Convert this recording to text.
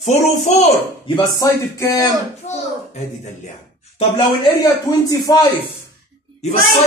4 و4، يبقى ال side بكام؟ 4. ادي ده اللعب. طب لو ال area 25 يبقى ال side.